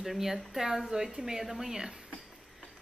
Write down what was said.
Dormi até as 8:30 da manhã.